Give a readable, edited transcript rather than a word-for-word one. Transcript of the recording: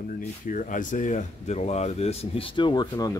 Underneath here, Isaiah did a lot of this, and he's still working on the